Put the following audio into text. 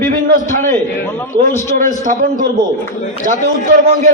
বিভিন্ন স্থানে cold storage স্থাপন করব, যাতে উত্তরবঙ্গের।